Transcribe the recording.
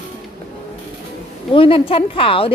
โอ้ยนั่นชั้นขาว